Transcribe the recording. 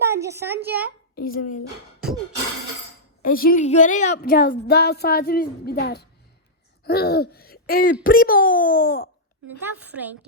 Bence, sence? İzlemeyelim. Çünkü görev yapacağız. Daha saatimiz biter. El Primo. Neden Frank?